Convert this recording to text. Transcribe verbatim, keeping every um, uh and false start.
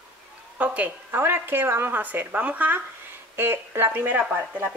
Ok, ahora ¿qué vamos a hacer? Vamos a eh, la primera parte. La